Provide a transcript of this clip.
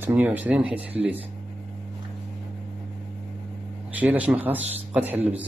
28 حيت حليت. داكشي علاش ما خاصش تبقى تحل بزاف.